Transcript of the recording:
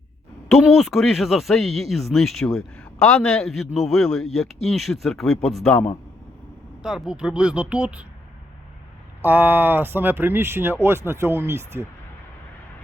Тому, скоріше за все, її і знищили, а не відновили, як інші церкви Потсдама. Алтар був приблизно тут, а саме приміщення ось на цьому місці.